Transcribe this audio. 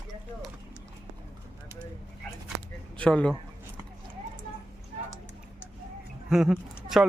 চলো চলো।